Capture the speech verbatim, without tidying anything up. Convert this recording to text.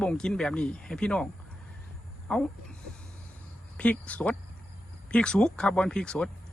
งกินแบบนี้ให้พี่น้อง เอา พริกสด พริกสุกครับบอลพริกสด